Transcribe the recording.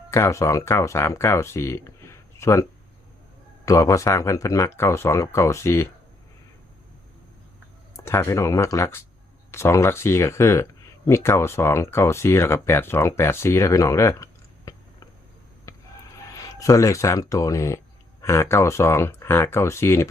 92 93 94 ส่วนตัวพ่อสร้างเพิ่นมัก 92 กับ 94 ถ้าพี่น้องมักหลัก 2 หลัก 4 ก็คือมี 92 94 แล้วก็ 82 84 เด้อพี่น้องเด้อ ส่วนเลข 3 ตัวนี่ 592 594 นี่